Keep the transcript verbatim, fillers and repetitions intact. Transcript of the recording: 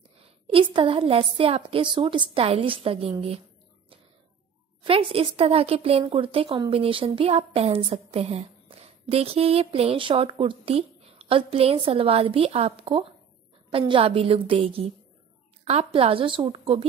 इस तरह लेस से आपके सूट स्टाइलिश लगेंगे। फ्रेंड्स, इस तरह के प्लेन कुर्ते कॉम्बिनेशन भी आप पहन सकते हैं। देखिए, ये प्लेन शॉर्ट कुर्ती और प्लेन सलवार भी आपको पंजाबी लुक देगी। आप प्लाजो सूट को भी।